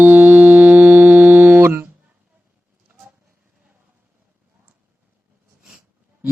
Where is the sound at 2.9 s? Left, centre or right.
Right.